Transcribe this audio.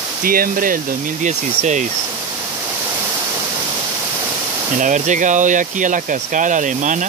Septiembre del 2016. El haber llegado de aquí a la cascada Alemana.